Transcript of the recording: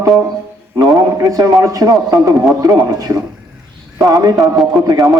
নরম কৃষ্ণের মানুষ ছিল, অত্যন্ত ভদ্র মানুষ ছিল। তো আমি তার পক্ষ থেকে আমার।